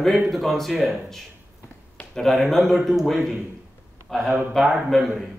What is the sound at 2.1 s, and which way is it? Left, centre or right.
Speech, centre.